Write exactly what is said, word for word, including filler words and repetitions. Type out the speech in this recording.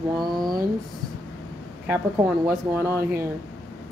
Wands. Capricorn, what's going on here?